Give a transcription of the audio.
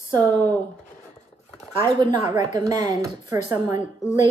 So I would not recommend for someone